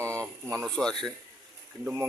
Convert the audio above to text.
মানুষও আছে, কিন্তু।